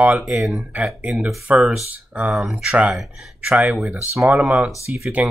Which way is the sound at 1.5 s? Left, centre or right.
Right.